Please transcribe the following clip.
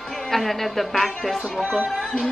And then at the back there's a vocal.